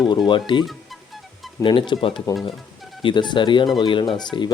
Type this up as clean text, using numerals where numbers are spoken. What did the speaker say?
ஒரு வாட்டி நினச்சி பார்த்துக்கோங்க. இதை சரியான வகையில் நான் செய்வேன்.